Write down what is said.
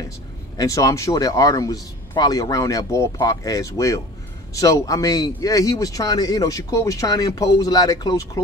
And so I'm sure that Artem was probably around that ballpark as well. So, I mean, yeah, he was trying to, you know, Shakur was trying to impose a lot of close.